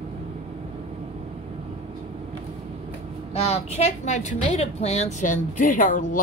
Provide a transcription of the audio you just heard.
Now, I've checked my tomato plants and they are